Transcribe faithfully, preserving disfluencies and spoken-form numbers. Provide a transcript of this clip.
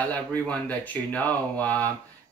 Tell everyone that you know. Um,